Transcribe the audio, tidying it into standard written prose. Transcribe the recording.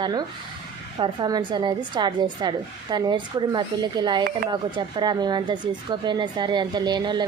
తను పర్ఫార్మెన్స్ అనేది స్టార్ట్ చేస్తాడు. తను నేర్చుకుని మా పిల్లకి ఇలా అయితే మాకు చెప్పరా, మేమంతా చూసుకోకపోయినా సరే ఎంత లేనోళ్ళం.